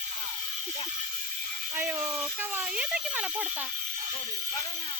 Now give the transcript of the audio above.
अयो, कवा येतं की मला फोडता. बघा ना.